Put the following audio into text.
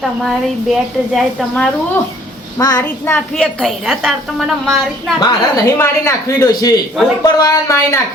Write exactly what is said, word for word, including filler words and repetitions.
તમારી બેટ જાય તમારું, મારી જ નાખવી. કઈરા તાર તો મને મારી જ નાખવી. મારા નહીં મારી નાખવી ડોશી, ઉપર વાળાને મારી નાખવી.